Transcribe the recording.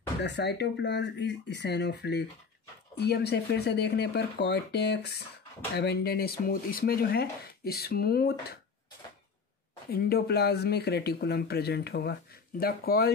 The cytoplasm is eosinophilic. EM से फिर से देखने पर cortex abundant smooth, इसमें जो है smooth endoplasmic reticulum present होगा। The call.